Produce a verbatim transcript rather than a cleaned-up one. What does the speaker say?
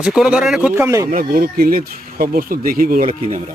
আচ্ছা, কোনো ধরনের খুদখাম নেই? আমরা গরু কিনলে সমস্ত দেখি গরুওয়ালা কিনে আমরা।